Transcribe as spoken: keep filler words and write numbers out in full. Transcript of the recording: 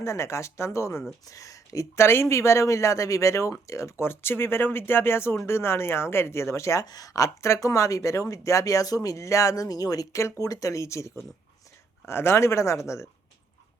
തന്നെ കഷ്ടം തോന്നുന്നു. ഇത്രയും വിവരമില്ലാതെ, വിവരവും കുറച്ച് വിവരവും വിദ്യാഭ്യാസവും ഉണ്ട് എന്നാണ് ഞാൻ കരുതിയത്. പക്ഷേ അത്രക്കും ആ വിവരവും വിദ്യാഭ്യാസവും ഇല്ല എന്ന് നീ ഒരിക്കൽ കൂടി തെളിയിച്ചിരിക്കുന്നു. അതാണ് ഇവിടെ നടന്നത്.